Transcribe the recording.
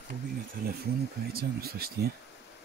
Cu bine telefonul, că aici nu se știe.